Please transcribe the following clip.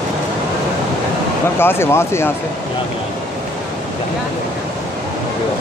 Ma'am कहाँ से? वहाँ से, यहाँ से?